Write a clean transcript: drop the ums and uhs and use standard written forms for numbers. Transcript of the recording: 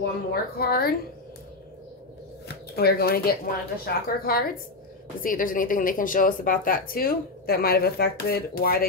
One more card. We're going to get one of the chakra cards to see if there's anything they can show us about that too that might have affected why they